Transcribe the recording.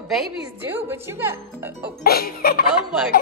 Babies do, but you got, oh my.